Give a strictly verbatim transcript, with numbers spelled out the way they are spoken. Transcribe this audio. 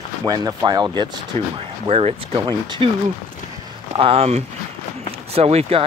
when the file gets to where it's going to. Um, so we've got